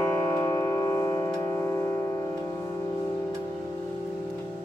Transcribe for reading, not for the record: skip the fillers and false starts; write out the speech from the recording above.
(no speech)